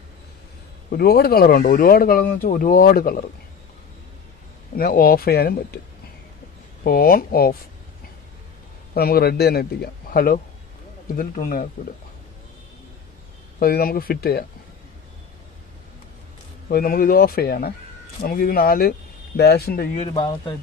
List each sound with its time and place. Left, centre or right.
0.9 s speech: left
4.7 s speech: left
6.8 s speech: left
8.9 s speech: left
13.6 s speech: left
16.6 s speech: left
20.1 s speech: centre